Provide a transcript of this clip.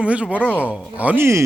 좀 해줘봐라. 아니.